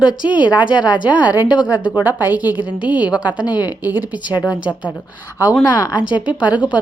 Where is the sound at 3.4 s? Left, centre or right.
Left.